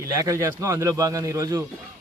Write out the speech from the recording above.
ఈ లేఖలు చేస్తున్నాం. అందులో భాగంగా ఈరోజు